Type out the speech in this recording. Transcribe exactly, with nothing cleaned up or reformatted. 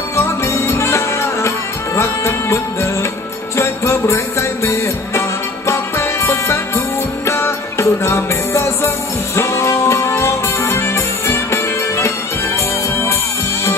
ก็นิ่งนา รักกันเหมือนเดิมช่วยเพิ่มแรงใจเมตตาปากแป้งบนแป้งทูนนากรุณาเมตตาสังทอง